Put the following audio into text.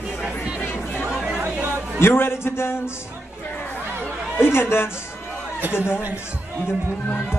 You ready to dance? You can dance. You can dance. You can pull my